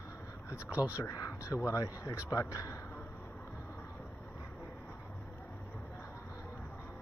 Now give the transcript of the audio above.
It's closer to what I expect.